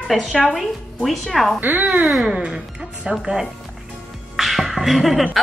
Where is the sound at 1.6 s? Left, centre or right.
Right.